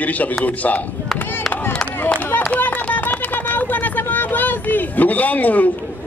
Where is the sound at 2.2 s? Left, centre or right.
Left.